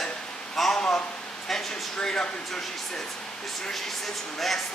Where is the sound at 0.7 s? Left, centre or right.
Left.